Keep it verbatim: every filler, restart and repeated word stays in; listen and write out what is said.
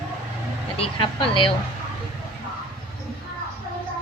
สวัสดีครับก่อนเร็ว